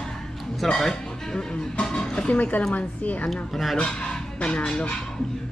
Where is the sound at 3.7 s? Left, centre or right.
Centre.